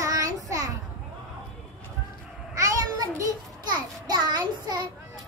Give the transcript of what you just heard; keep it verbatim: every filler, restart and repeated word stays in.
Dancer. I am a disco dancer.